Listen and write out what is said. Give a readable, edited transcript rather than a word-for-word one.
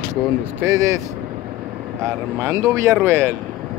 Con ustedes, Armando Villarruel.